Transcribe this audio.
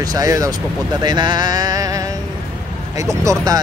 Tayo, tapos pupunta tayo ng ay Dr. Tan.